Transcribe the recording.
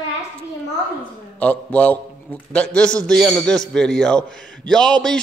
It has to be in Mommy's room. Well, this is the end of this video. Y'all be